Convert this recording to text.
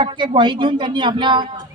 ग्वाही देऊन त्यांनी आपल्या.